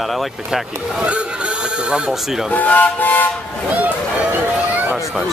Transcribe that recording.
I like the khaki with the rumble seat on the back. That's nice.